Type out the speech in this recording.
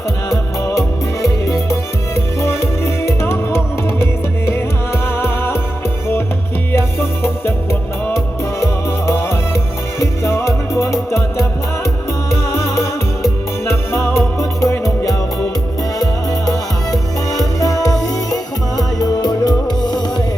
สนาของพี่ คนดีน้องคงจะมีเสน่หา คนเคียงก็คงจะควงน้องก่อนที่จอดมันควรจอดจะพลัดมา หนักเบาก็ช่วยน้องยาวคุ้มค่า ตามดาพี่เข้ามาอยู่ด้วย